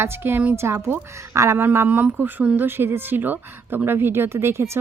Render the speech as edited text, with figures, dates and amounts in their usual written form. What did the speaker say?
আজকে আমি যাব। আর আমার মাম্মাম খুব সুন্দর সেজেছিল, তোমরা ভিডিওতে দেখেছো।